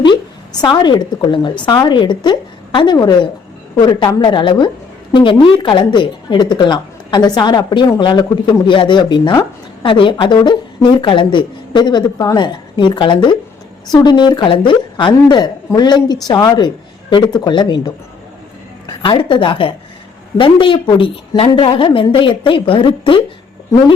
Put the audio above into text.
சாறு எடுத்துக்கொள்ளுங்கள். சாறு எடுத்து அது ஒரு டம்ளர் அளவு நீங்க நீர் கலந்து எடுத்துக்கலாம். அந்த சாறு அப்படியே உங்களால் குடிக்க முடியாது அப்படின்னா அதோடு நீர் கலந்து, வெதுவெதுப்பான நீர் கலந்து, சுடுநீர் கலந்து அந்த முள்ளங்கி சாறு எடுத்துக்கொள்ள வேண்டும். அடுத்ததாக வெந்தய பொடி. நன்றாக வெந்தயத்தை வறுத்து நுனி.